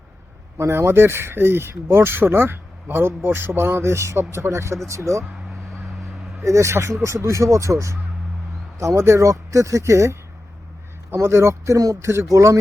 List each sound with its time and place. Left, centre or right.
0.7 s speech: right
6.4 s speech: right